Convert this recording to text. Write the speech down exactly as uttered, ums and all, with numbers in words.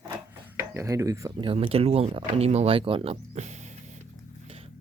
เดี๋ยวให้ดูอีกฝั่งเดี๋ยวมันจะร่วงเดี๋ยวเอานี้มาไว้ก่อนครับ